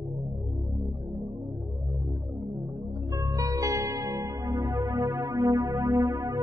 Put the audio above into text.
(no speech)